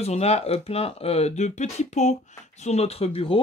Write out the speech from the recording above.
On a plein de petits pots sur notre bureau.